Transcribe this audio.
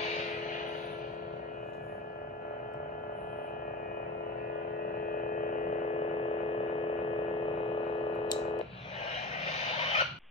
(no speech)